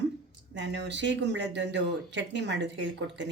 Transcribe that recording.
ನಾನು ಸಿಹಿಗುಂಬಳದ್ದೊಂದು ಚಟ್ನಿ ಮಾಡೋದು ಹೇಳ್ಕೊಡ್ತೇನೆ.